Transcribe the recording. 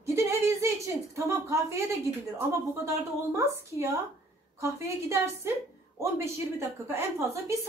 Gidin evinize için. Tamam, kahveye de gidilir ama bu kadar da olmaz ki ya. Kahveye gidersin 15-20 dakika, en fazla bir saat.